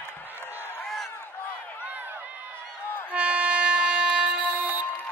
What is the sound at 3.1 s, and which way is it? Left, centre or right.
Train, right.